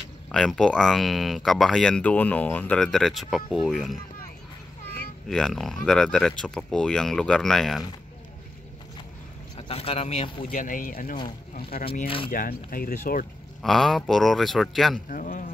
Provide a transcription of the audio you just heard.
Ayan po ang kabahayan doon, oh. Dire-diretso pa po yun. Yan, oh. Dire-diretso pa po yung lugar na yan. At ang karamihan po dyan ay ano, ang karamihan dyan ay resort. Ah, puro resort yan. Oo.